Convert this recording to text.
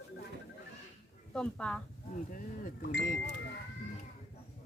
ต้มปลา นี่เด้อตัวเลข